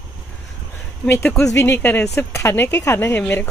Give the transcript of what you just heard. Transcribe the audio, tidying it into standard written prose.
मैं तो कुछ भी नहीं कर रहा, सिर्फ खाने के खाना है मेरे को।